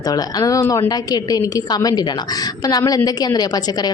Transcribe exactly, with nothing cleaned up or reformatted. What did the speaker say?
അതൊന്ന് ഉണ്ടാക്കിയിട്ട് എനിക്ക് കമൻറ്റ് ഇടണം. അപ്പം നമ്മൾ എന്തൊക്കെയാണെന്നറിയാം പച്ചക്കറികൾ.